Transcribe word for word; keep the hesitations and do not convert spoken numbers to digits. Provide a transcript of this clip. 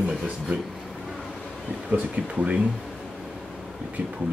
Might just break because you keep pulling, you keep pulling.